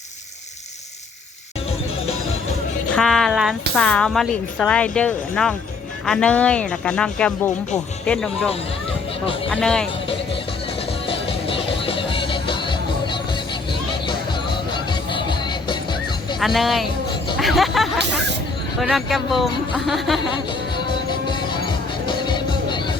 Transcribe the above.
พาหลานสาวมาหลิ้นสไลเดอร์ น้องอาเนย แล้วก็น้องแก้มบุ๋ม ผู้เต้นดงๆ ผู้อาเนย อาเนย ผู้น้องแก้มบุ๋ม